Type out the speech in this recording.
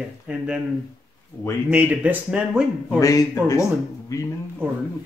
And then Wait. May the best man win. Or May the best woman. Women. Or